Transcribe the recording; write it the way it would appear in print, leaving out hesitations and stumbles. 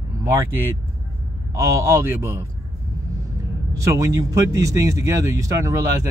Market, all the above. So when you put these things together, you're starting to realize that